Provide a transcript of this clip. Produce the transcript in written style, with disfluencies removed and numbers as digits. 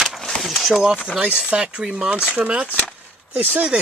Just show off the nice factory Monstermats. They say they